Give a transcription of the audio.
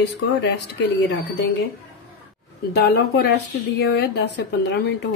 इसको रेस्ट के लिए रख देंगे। दालों को रेस्ट दिए हुए 10 से 15 मिनट।